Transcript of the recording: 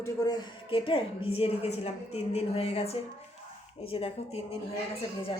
করে কেটে ভিজিয়ে রেখেছিলাম, 3 দিন হয়ে গেছে। এই যে দেখো 3 দিন হয়ে গেছে ভেজা।